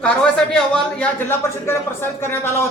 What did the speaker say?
कारवाईसाठी अहवाल या जिल्हा परिषदेकडे प्रस्तावित करण्यात आला होता.